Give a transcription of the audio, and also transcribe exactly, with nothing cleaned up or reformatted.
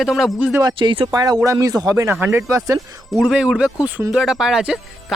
তোমরা বুঝতে পারছো এইসব পায়রা ওরা মিস হবে না, হান্ড্রেড পার্সেন্ট উড়বেই উড়বে। খুব সুন্দর একটা পায়রা আছে।